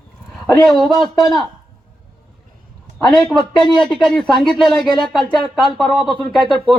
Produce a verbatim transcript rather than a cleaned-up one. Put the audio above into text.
आणि हे उभा असताना अनेक वक्त्यांनी या ठिकाणी सांगितलेलं आहे, गेल्या कालच्या काल परवापासून काहीतरी पोस्ट.